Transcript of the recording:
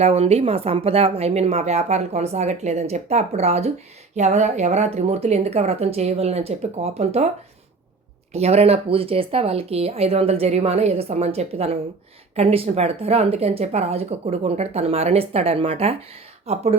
ఉంది, మా సంపద, I mean మా వ్యాపారాలు కొనసాగట్లేదని చెప్తే అప్పుడు రాజు ఎవరా త్రిమూర్తులు, ఎందుకు వ్రతం చేయవలనని చెప్పి కోపంతో ఎవరైనా పూజ చేస్తే వాళ్ళకి 500 జరిమానా ఏదో సమ్మని చెప్పి తను కండిషన్ పెడతారు. అందుకని చెప్పి ఆ రాజుకు కొడుకు ఉంటాడు, తను మరణిస్తాడనమాట. అప్పుడు.